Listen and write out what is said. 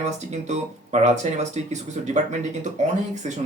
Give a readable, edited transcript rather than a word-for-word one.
University কিন্তু বা Rajshahi university কিছু কিছু ডিপার্টমেন্টে কিন্তু অনেক সেশন।